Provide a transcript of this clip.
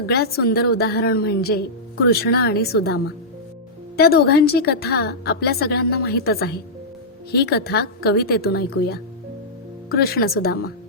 सगळ्यात सुंदर उदाहरण म्हणजे कृष्ण आणि सुदामा. त्या दोघांची कथा आपल्या सगळ्यांना माहीतच आहे. ही कथा कवितेतून ऐकूया. कृष्ण सुदामा.